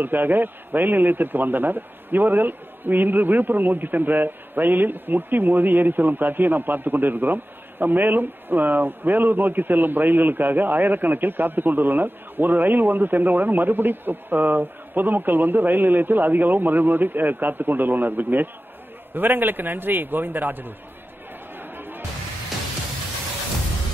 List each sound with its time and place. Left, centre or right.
0.0 s a man's voice: right
21.5 s chatter: right